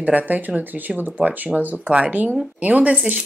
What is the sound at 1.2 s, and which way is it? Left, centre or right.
A woman's voice, right.